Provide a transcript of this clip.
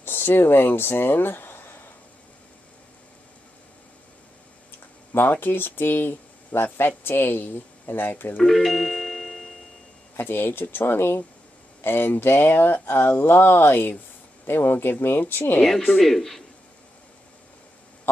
Suing Marquis de Lafayette, and I believe at the age of 20, and they're alive. They won't give me a chance. The answer is.